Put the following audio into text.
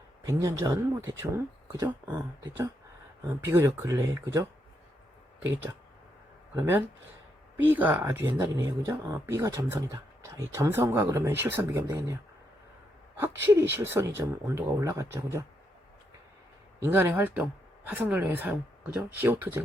100년 전, 뭐 대충, 그죠? 됐죠? 비교적 근래, 그죠? 되겠죠? 그러면 B가 아주 옛날이네요. 그죠? B가 점선이다. 자, 이 점선과 그러면 실선 비교하면 되겠네요. 확실히 실선이 좀 온도가 올라갔죠. 그죠? 인간의 활동, 화석연료의 사용, 그죠? CO2.